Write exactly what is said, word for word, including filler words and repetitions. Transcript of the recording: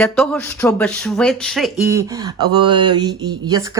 Для того, щоб швидше і, яскраво.